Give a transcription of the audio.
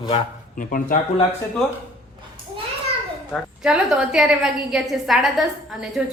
વાહ, ને પણ ચાકુ લાગશે તો? ચાલો, તો અત્યારે વાગી ગયા છે 10:30 અને જો.